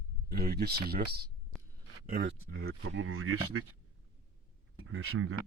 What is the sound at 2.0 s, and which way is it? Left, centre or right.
Speech, right.